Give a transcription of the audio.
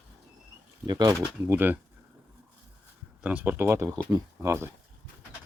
Яка буде транспортувати вихлопні гази.